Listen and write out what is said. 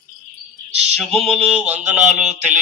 శుభములు వందనాలు.